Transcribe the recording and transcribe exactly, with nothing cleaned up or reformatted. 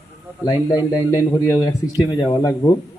Line line line line করিয়া এক সিস্টেমে যাওয়া লাগবো।